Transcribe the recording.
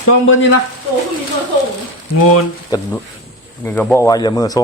ช่องเบอร์นี่นะ โตคือมีเบอร์ส่ง งูน ก็บอกว่าอย่ามือส่